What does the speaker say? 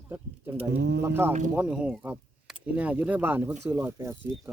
จักจังใดราคาก็บ่ทันได้ฮู้ครับ ที่แน่อยู่ในบ้านนี่เพิ่นซื้อ180ครับ